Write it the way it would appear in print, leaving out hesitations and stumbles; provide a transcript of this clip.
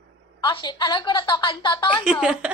Oh shit, alam ko na to, kanta to, no?